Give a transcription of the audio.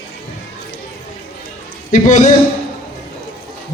இப்போது.